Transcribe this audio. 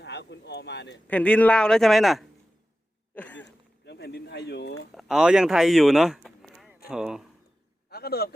หาคุณออมาเนี่ย แผ่นดินลาวแล้วใช่ไหมน่ะ ยังแผ่นดินไทยอยู่ อ๋อยังไทยอยู่เนาะโอ้ อ่ะกระโดด